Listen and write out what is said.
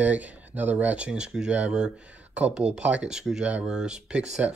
Another ratcheting screwdriver, couple pocket screwdrivers, pick set.